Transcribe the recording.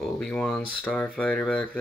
Obi-Wan Starfighter back